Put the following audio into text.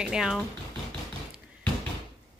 Right now.